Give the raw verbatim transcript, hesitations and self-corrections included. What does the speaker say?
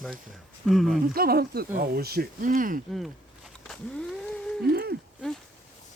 맛있어요. 음. 진짜 맛있어. 아, 美味しい. 음. 음.